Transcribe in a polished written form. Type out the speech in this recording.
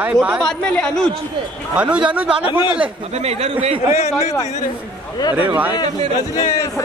Photo बाद में ले अनुज। अनुज अनुज बाद में फोटो ले। अबे मैं इधर हूँ। अरे अनुज इधर। अरे वाह।